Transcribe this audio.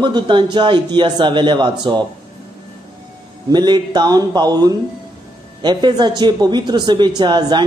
धर्मदूतांच्या इतिहासावेलें वाचप. मिलेट तावन पावून एफेजाचे पवित्र सभेच्या.